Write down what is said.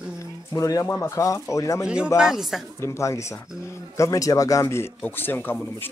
Muno olinamu amaka, olinamu ennyumba? Mupangisa. Oli mupangisa. Gavumenti yabagambye okusenguka muno mu.